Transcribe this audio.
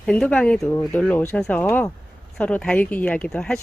밴드방에도 놀러 오셔서 서로 다육이 이야기도.